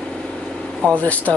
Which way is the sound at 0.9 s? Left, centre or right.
Left.